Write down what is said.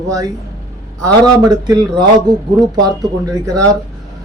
செவ்வாய், 6ஆம் இடத்தில் ராகு குரு பார்த்து கொண்டிருக்கிறார்.